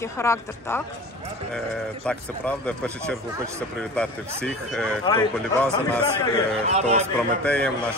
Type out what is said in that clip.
Характер, так? Так, це правда. В першу чергу хочеться привітати всіх, хто вболівав за нас, хто з Прометеєм,